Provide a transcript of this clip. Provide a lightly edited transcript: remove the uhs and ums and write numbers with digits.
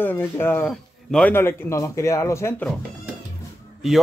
Me quedaba. No, y no nos quería dar los centros. Y yo.